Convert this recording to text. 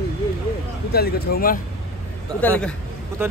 पुतलीको छेउमा, पुतलीको।